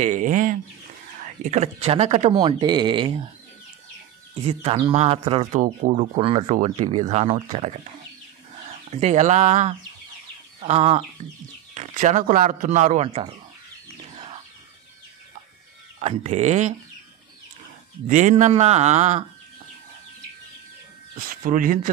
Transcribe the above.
ఇక్కడ చెనకటము అంటే ఇది తన్మాత్రలతో కూడుకున్నటువంటి విధానం. చెనకటం అంటే ఎలా చెనకులాడుతున్నారు అంటారు. అంటే దేన్నన్నా స్పృహించ.